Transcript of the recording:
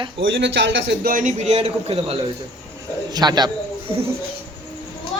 ওই জন্য চালটা সেদ্ধ হয়নি, বিরিয়ানিটা খুব খেতে ভালো হয়েছে। Shut up.